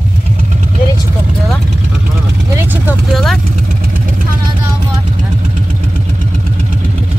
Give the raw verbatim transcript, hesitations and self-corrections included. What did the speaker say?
Nereye için topluyorlar? Nereye için topluyorlar? Bir tane daha var.